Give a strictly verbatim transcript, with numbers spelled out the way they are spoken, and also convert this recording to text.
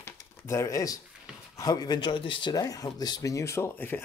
There it is. I hope you've enjoyed this today. I hope this has been useful. If it